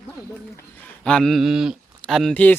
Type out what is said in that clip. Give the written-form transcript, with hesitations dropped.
อันที่